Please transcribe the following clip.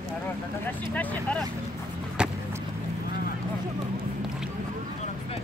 Тащи, тащи, хорош.